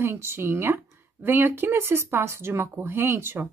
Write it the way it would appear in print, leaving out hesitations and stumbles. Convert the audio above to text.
Correntinha, venho aqui nesse espaço de uma corrente, ó,